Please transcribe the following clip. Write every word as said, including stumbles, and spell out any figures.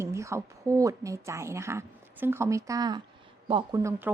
ที่เขาพูดในใจนะคะ ซึ่งเขาไม่กล้าบอกคุณต